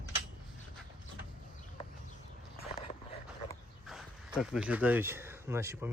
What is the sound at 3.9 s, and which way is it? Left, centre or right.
Speech, centre.